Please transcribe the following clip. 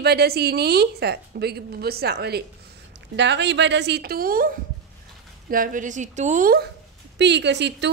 Daripada sini, bagi besar balik. Daripada situ, pi ke situ.